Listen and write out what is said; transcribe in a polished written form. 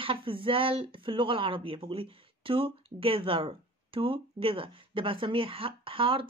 حرف الزال في اللغة العربية، بقول إيه؟ Together، together. ده بسميه hard.